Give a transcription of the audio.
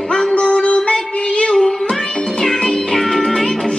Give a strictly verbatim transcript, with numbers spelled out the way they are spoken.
I'm gonna make you mine.